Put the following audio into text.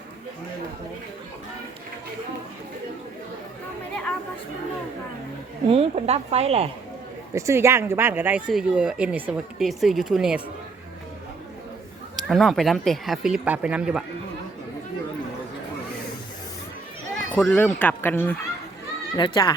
ไม่ได้เอามัชเมลโล่มา เพิ่นดับไฟแหละ ไปซื้อย่างอยู่บ้านก็ได้ซื้ออยู่เอ็นเนสซื้ออยู่ทูเนส เอาน้องไปน้ำเตะหาฟิลิปปาไปน้ำอยู่บะ คนเริ่มกลับกัน แล้วจ้า